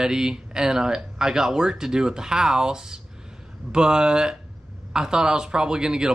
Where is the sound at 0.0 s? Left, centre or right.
Centre.